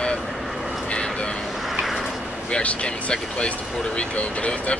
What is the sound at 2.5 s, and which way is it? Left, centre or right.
Speech, left.